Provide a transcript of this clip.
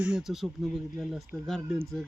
स्वप्न बघितलेलं असतं, गार्डनचं.